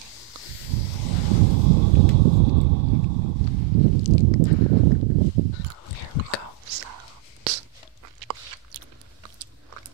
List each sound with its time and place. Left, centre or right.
0.7 s a sound: right
6.6 s whispering: right
8.2 s biting: right